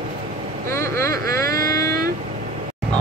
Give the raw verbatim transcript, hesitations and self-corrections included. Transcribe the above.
Mm-mm-mm.